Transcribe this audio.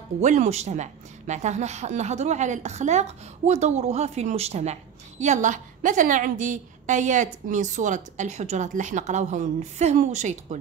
والمجتمع. معناتها هنا نهضروا على الأخلاق ودورها في المجتمع. يلا مثلا عندي آيات من سورة الحجرات اللي حنا نقراوها ونفهموا واش تقول.